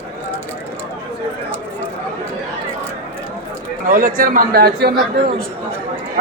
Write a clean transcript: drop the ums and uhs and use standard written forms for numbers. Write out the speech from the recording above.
వాళ్ళు వచ్చారు మన బ్యాచ్ ఉన్నప్పుడు.